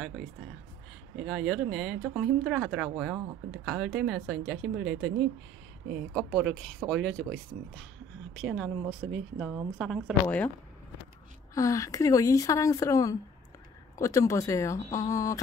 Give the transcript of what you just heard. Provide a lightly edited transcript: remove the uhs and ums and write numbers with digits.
알고 있어요. 얘가 여름에 조금 힘들어 하더라고요. 근데 가을 되면서 이제 힘을 내더니 꽃볼을 계속 올려주고 있습니다. 피어나는 모습이 너무 사랑스러워요. 그리고 이 사랑스러운 꽃 좀 보세요.